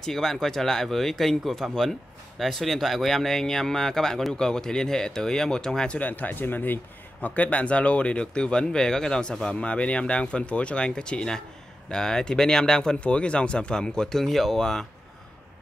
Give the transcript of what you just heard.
Chị các bạn quay trở lại với kênh của Phạm Huấn. Đây, số điện thoại của em đây, anh em các bạn có nhu cầu có thể liên hệ tới một trong hai số điện thoại trên màn hình hoặc kết bạn Zalo để được tư vấn về các cái dòng sản phẩm mà bên em đang phân phối cho anh các chị này. Đấy, thì bên em đang phân phối cái dòng sản phẩm của thương hiệu.